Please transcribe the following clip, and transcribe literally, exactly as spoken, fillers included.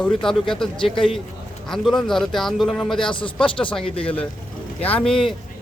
राहुरी तालुक्यातच जे काही आंदोलन झालं, त्या आंदोलनामध्ये असं स्पष्ट सांगितलं गेलं की आम्ही.